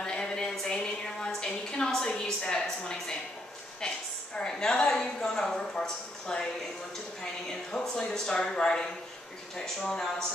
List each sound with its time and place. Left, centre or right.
0.0 s a sound: centre
3.8 s a woman's voice: centre
7.7 s a woman's voice: centre